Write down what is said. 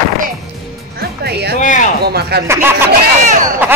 Apa ya? Gua makan.